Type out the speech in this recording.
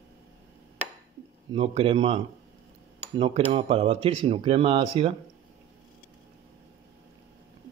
No crema para batir, sino crema ácida.